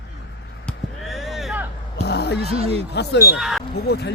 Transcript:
아, 이승민 봤어요. 보고.